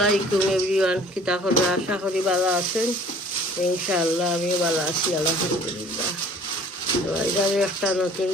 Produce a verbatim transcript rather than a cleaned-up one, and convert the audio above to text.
আলাইকুম এভরিওয়ান, কিতা করবে? আশা করি ভালো আছেন। ইনশাআল্লাহ আমিও ভালো আছি, আলহামদুলিল্লাহ। তো এটা একটা নতুন।